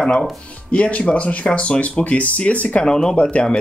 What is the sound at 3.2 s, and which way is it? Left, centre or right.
Speech, left.